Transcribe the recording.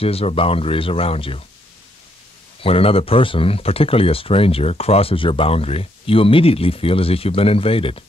Or boundaries around you. When another person, particularly a stranger, crosses your boundary, you immediately feel as if you've been invaded.